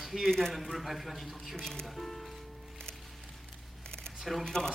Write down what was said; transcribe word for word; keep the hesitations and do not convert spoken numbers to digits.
K에 대한 연구를 발표한 이토 키요시입니다. 새로운 피가.